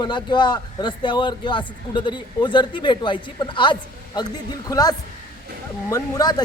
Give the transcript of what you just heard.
म्हणा किंवा रस्त्यावर किंवा असं कुठंतरी ओझरती भेट व्हायची, पण आज अगदी दिलखुलास मनमुराद.